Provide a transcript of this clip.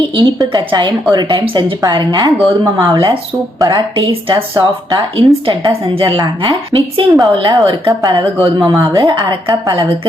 இனிப்பு கச்சாயம் ஒரு டைம் செஞ்சு பாருங்க. கோதுமை மாவுல சூப்பரா டேஸ்டா சாஃப்டா இன்ஸ்டன்டா செஞ்சிடலாங்க. மிக்சிங் பவுல்ல 1 கப் அளவு கோதுமை மாவு, அரை கப் அளவுக்கு